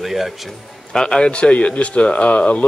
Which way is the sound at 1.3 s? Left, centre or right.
Left.